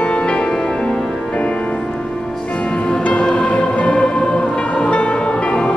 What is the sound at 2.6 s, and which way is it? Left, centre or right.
Music, left.